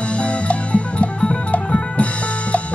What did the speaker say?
(no speech)